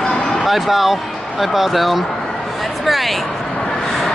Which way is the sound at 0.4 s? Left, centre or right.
Centre.